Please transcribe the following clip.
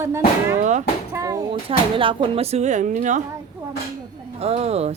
นะ เหรอ ใช่ โอ้ใช่เวลาคนมาซื้ออย่างนี้เนาะ ใช่กลัวมันหลุดลงมา เออ